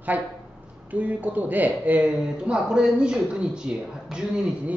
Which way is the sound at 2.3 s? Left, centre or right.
Centre.